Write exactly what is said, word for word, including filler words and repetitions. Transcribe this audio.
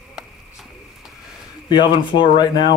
The oven floor right now